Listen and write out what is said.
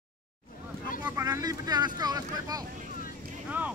Don't worry about that. Leave it there. Let's go. Let's play ball. No.